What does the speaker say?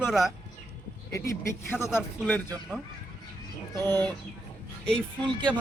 Flora, এটি বিখ্যাত তার ফুলের জন্য। তো এই ফুলকে।